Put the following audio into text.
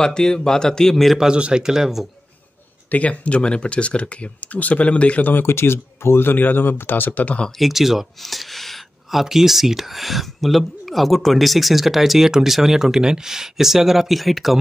बात आती है मेरे पास जो साइकिल है वो, ठीक है, जो मैंने परचेज़ कर रखी है। उससे पहले मैं देख लेता हूँ मैं कोई चीज़ भूल तो नहीं रहा जो मैं बता सकता था। हाँ, एक चीज़ और, आपकी ये सीट, मतलब आपको 26 इंच का टायर चाहिए, 27 या 29, इससे अगर आपकी हाइट कम।